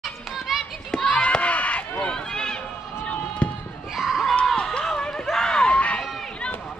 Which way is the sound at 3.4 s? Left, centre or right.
Left.